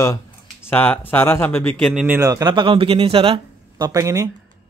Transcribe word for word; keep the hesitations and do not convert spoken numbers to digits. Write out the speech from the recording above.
Sa- Sarah sampai bikin ini loh. Kenapa kamu bikin ini, Sarah? Topeng ini?